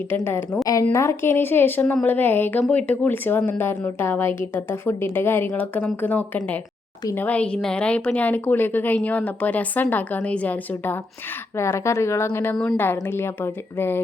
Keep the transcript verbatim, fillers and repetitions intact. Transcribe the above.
ഇറക്കിയിട്ടുണ്ടായിരുന്നു. എണ്ണ ഇറക്കിയതിന് ശേഷം നമ്മൾ വേഗം പോയിട്ട് കുളിച്ച് വന്നിട്ടുണ്ടായിരുന്നു കേട്ടോ. വൈകിട്ടത്തെ ഫുഡിന്റെ കാര്യങ്ങളൊക്കെ നമുക്ക് നോക്കണ്ടേ. പിന്നെ വൈകുന്നേരമായപ്പോൾ ഞാൻ കുളിയൊക്കെ കഴിഞ്ഞ് വന്നപ്പോൾ രസം ഉണ്ടാക്കാമെന്ന് വിചാരിച്ചു കേട്ടോ. വേറെ കറികളങ്ങനെ ഒന്നും ഉണ്ടായിരുന്നില്ല. അപ്പോൾ വേഗം.